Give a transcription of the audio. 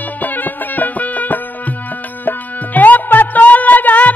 ए पतो लगा।